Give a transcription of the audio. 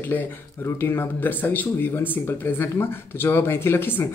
એટલે રૂટીનમાં દર્શાવીશું V1 simple પ્રેઝન્ટમાં. તો જવાબ અહીંથી લખીશું.